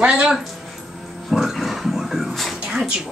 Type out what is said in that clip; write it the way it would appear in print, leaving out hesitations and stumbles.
Weather? What does Northmoor do? God, you